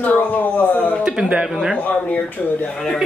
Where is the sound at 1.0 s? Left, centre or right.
Centre.